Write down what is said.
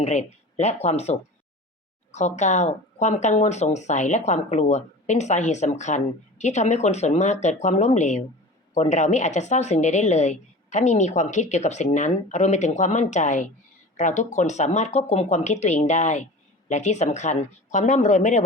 เร็จและความสุข ข้อ 9 ความกังวลสงสัยและความกลัวเป็นสาเหตุสำคัญที่ทำให้คนส่วนมากเกิดความล้มเหลว คนเราไม่อาจจะสร้างสิ่งใดได้เลย ถ้าไม่มีความคิดเกี่ยวกับสิ่งนั้นรวมไปถึงความมั่นใจ เราทุกคนสามารถควบคุมความคิดตัวเองได้ และที่สำคัญความร่ำรวยไม่ได้